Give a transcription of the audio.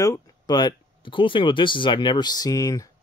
But the cool thing about this is I've never seen